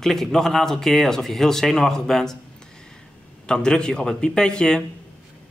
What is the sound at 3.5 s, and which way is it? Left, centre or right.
Speech, centre.